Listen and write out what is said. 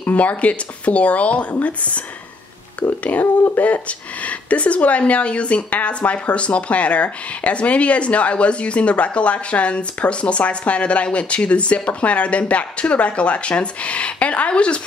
Market Floral. And let's go down a little bit. This is what I'm now using as my personal planner. As many of you guys know, I was using the Recollections personal size planner, then I went to the Zipper planner, then back to the Recollections. And I was just